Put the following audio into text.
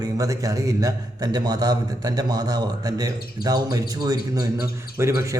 പ്രിയംവദയ്ക്ക് അറിയില്ല തന്റെ മാതാവ് തന്റെ പിതാവ് മരിച്ചു പോയിരിക്കുന്നു എന്ന്. ഒരുപക്ഷെ.